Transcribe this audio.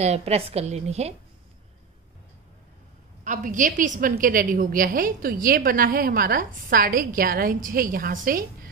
Press कर लेनी है। अब ये पीस बन के रेडी हो गया है। तो ये बना है हमारा 11.5 इंच है यहाँ से।